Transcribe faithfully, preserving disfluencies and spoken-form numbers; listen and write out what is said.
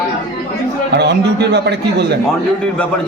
আর on ডিউটির ব্যাপারে কি বললেন? অন ডিউটির ব্যাপারে।